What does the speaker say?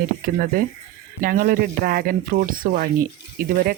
ഇരിക്കുന്നത്. ഞങ്ങളൊരു dragon fruits വാങ്ങി. ഇതുവരെ.